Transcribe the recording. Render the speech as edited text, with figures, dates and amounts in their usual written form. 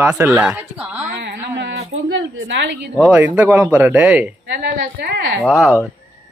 வாசல்ல. நம்ம பொங்கலுக்கு நாளைக்கு. ஓ, இந்த கோலம் பாரு டேய். நல்லா இருக்கா? வாவ்.